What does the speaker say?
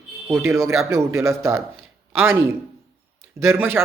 Hotel वगैरे आपले hotel असतात आणि धर्मशाळा.